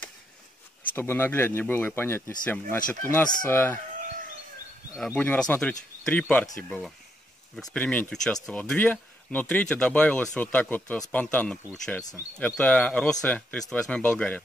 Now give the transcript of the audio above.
Чтобы нагляднее было и понятнее всем. Значит, у нас будем рассматривать три партии было. В эксперименте участвовало две, но третья добавилась вот так вот спонтанно получается. Это Росы 308 Болгария.